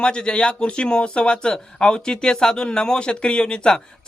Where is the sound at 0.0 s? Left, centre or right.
Left.